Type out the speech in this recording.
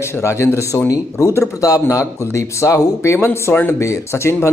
राजेंद्र सोनी, रुद्र प्रताप नाग, कुलदीप साहू, पेमन स्वर्ण बेर, सचिन।